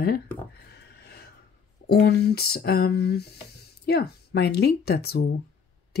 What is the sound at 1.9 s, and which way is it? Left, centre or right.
Speech, left.